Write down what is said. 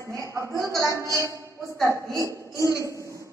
में अब्दुल कलाम की पुस्तक थी इंग्लिश में।